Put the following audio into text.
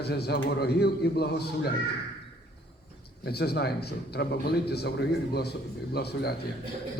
За ворогів і благословляйте. Ми це знаємо, що треба молити за ворогів і благословляти їх.